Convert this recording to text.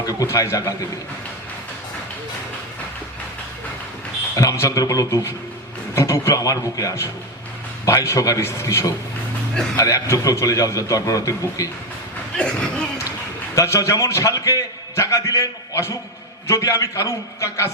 কোথায় জায়গা দেবে? রামচন্দ্র বলল, দু টুকরো আমার বুকে আসো, ভাই শোক আর স্ত্রী শোক, আর এক টুকরো চলে যাও দশরথের বুকে। যেমন শালকে জায়গা দিলেন, অসুখ যদি আমি কারু কাছ।